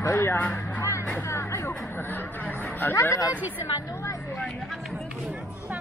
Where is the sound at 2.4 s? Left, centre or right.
Left.